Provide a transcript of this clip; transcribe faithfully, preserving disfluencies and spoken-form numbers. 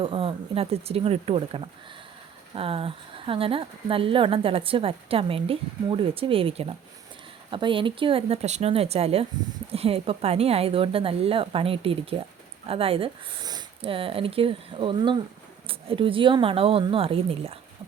ഇതിനകത്ത് ഇച്ചിരി കൂടി ഇട്ട് കൊടുക്കണം. അങ്ങനെ നല്ലവണ്ണം തിളച്ച് വറ്റാൻ വേണ്ടി മൂടി വെച്ച് വേവിക്കണം. അപ്പോൾ എനിക്ക് വരുന്ന പ്രശ്നമെന്ന് വെച്ചാൽ ഇപ്പോൾ പനി ആയതുകൊണ്ട് നല്ല പണി കിട്ടിയിരിക്കുക. അതായത് എനിക്ക് ഒന്നും രുചിയോ മണമോ ഒന്നും അറിയുന്നില്ല.